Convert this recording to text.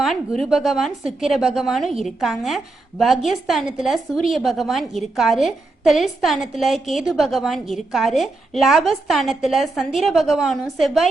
குரு பகவான், சுக்கிர பகவானும் இருக்காங்க. பாக்யஸ்தானத்துல சூரிய பகவான் இருக்காரு. தொழில் ஸ்தானத்துல கேது பகவான் இருக்காரு. லாபஸ்தானத்துல சந்திர பகவானும் செவ்வாய்